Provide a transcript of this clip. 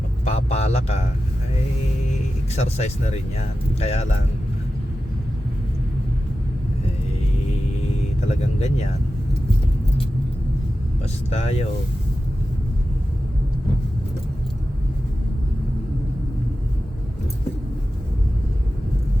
Magpapala ka, ay exercise na rin yan. Kaya lang, ay talagang ganyan. Basta tayo.